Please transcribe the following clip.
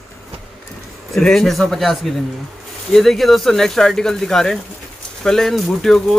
Range 650 की range में। ये देखिए दोस्तों नेक्स्ट आर्टिकल दिखा रहे हैं। पहले इन बूटियों को,